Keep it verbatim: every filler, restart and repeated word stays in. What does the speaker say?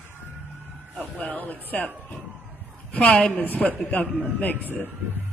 Uh, well, except crime is what the government makes it.